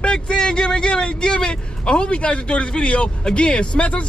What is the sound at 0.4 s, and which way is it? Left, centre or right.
Speech, left.